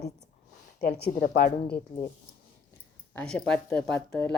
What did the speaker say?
त्याला छिद्र पाडून घेतले. अशा पातळ पातळ.